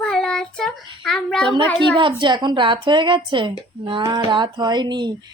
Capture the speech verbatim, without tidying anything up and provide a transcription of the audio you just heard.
ভালো আছো, আমরা তোমরা কি ভাবছো এখন রাত হয়ে গেছে? না, রাত হয়নি।